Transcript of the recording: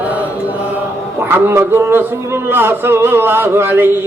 মুহাম্মাদুর রাসূলুল্লাহ সাল্লাল্লাহু আলাইহি।